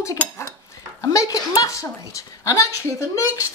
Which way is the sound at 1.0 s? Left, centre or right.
Left.